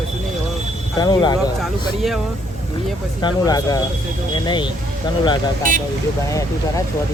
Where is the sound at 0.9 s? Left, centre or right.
Centre.